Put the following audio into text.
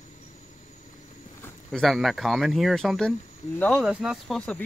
Is that not common here or something? No, that's not supposed to be.